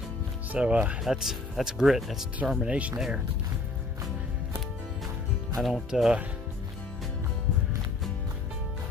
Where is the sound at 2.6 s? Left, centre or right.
Right.